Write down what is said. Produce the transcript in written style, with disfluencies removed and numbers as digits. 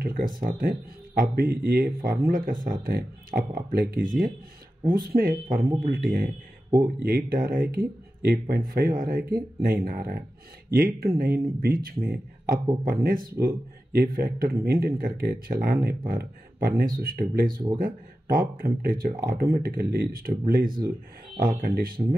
का साथ है, आप भी ये फार्मूला का साथ है आप अप्लाई कीजिए। उसमें परमेबिलिटी है वो 8 आ रहा है कि 8.5 आ रहा है कि 9 आ रहा है। 8 to 9 बीच में आपको फर्नेस ये फैक्टर मेंटेन करके चलाने पर फर्नेस स्टेबलाइज होगा, top temperature automatically stabilise condition में।